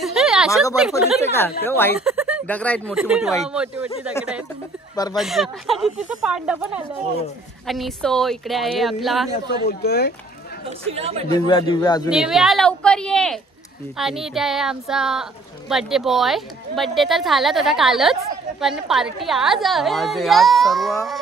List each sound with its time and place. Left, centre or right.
0.0 s a sound: centre
0.7 s a woman's voice: centre
2.0 s a woman's voice: centre
5.1 s a woman's voice: centre
9.5 s speech: left
10.9 s speech: centre
11.4 s speech: centre
12.1 s a woman's voice: centre